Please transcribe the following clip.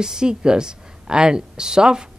Seekers and soft.